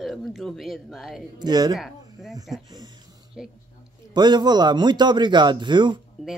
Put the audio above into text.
Eu não dormindo mais. Vem cá, vem cá. Chega. Pois eu vou lá. Muito obrigado, viu?